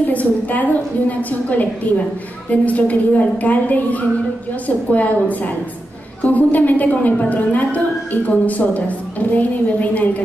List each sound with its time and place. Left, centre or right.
0.1 s a woman's voice: left